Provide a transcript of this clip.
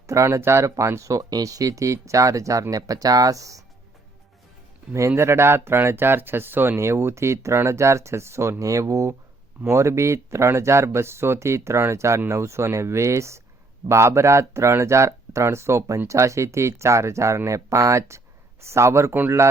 3580થી 4050, Mendarda 3690થી 3690, Morbi 3200થી 3920, Babra 3385થી 4005, Savarkundla.